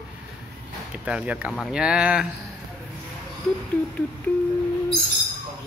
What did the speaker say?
Kita lihat kamarnya.